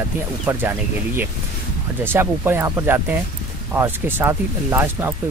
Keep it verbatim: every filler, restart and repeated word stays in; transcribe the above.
जाती हैं ऊपर जाने के लिए। और जैसे आप ऊपर यहाँ पर जाते हैं और इसके साथ ही लास्ट में आपको।